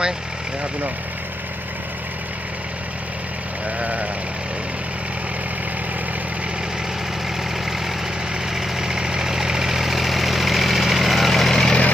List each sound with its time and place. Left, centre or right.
3.8 s sheep: right
8.5 s vehicle: centre